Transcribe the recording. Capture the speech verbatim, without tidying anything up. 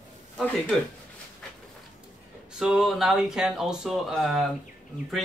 Okay, good. So now you can also um, print.